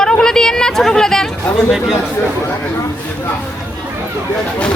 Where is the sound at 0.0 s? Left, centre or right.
Centre.